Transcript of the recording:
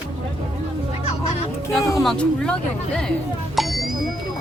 야, 잠깐만, 졸라 귀여운데?